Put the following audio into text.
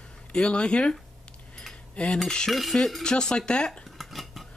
Airline here, and it should fit just like that.